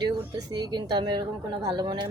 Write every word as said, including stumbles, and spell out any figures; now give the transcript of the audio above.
Video করতেছি, কিন্তু আমি এরকম কোনো ভালো মনের।